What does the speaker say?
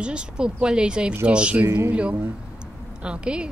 Juste pour pas les inviter chez vous, là. Ouais. OK?